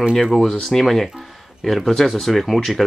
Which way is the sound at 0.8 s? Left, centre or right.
Centre.